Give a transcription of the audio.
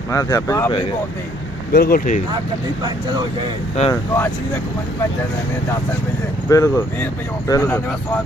میں سیاپے چ پے گیا۔ بالکل ٹھیک۔ ہاں، گڈی پنچر ہو جائے۔ ہاں۔ نواز شریف دے حکومت پنچر لینے 10 روپے۔ بالکل۔ 20 روپے۔ بالکل۔ 100۔